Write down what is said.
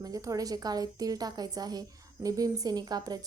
म्हणजे थोडेसे काळे तीळ टाकायचं आहे आणि भीमसेनी कापराची.